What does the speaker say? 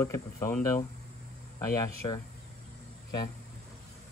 Look at the phone though? Oh yeah, sure. Okay.